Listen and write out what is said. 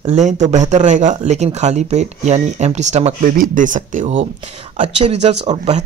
लें तो बेहतर रहेगा, लेकिन खाली पेट यानी एम्प्टी स्टमक में भी दे सकते हो। अच्छे रिजल्ट्स और बेहतर।